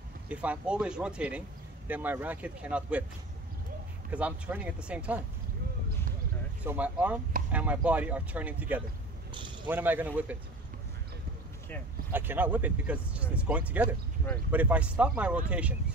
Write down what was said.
If I'm always rotating, then my racket cannot whip because I'm turning at the same time. Okay. So my arm and my body are turning together. When am I going to whip it? Can't. I cannot whip it because it's going together. Right. But if I stop my rotation,